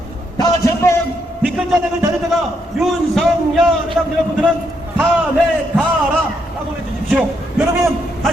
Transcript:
다 같이 한번 뒷글자 네 글자 다가 윤석열 해당되는 분들은 탄핵하라 라고 외쳐주십시오. 여러분.